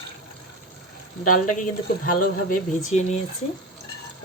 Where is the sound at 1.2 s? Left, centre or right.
Left.